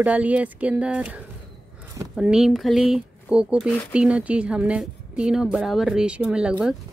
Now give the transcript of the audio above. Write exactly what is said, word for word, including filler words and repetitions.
डाली है इसके अंदर, और नीम खली, कोकोपीट, तीनों चीज़ हमने तीनों बराबर रेशियो में लगभग।